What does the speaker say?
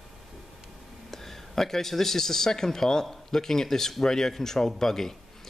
Okay, so this is the second part looking at this radio controlled buggy.